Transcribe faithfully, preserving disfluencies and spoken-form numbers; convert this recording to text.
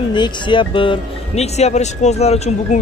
Nexia bir. Nexia bir ishqibozlari uchun bugun.